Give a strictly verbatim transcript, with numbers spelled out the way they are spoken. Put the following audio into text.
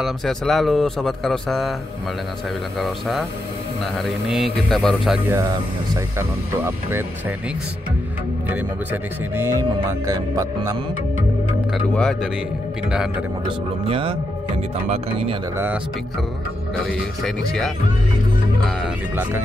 Salam sehat selalu Sobat Karossa. Kembali dengan saya Bilang Karossa. Nah, hari ini kita baru saja menyelesaikan untuk upgrade Zenix. Jadi mobil Zenix ini memakai empat puluh enam M K dua, jadi pindahan dari mobil sebelumnya. Yang ditambahkan ini adalah speaker dari Zenix ya. Nah, di belakang.